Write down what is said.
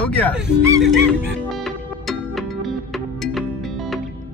हो गया।